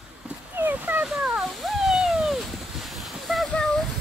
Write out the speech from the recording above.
Puzzle! Whee! Puzzle!